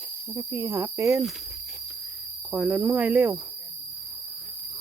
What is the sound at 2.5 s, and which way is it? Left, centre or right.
Speech, centre.